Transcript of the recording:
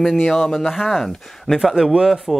In the arm and the hand. And in fact, there were